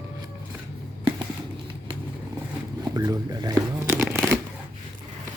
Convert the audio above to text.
บอลลูนอะไรเนาะ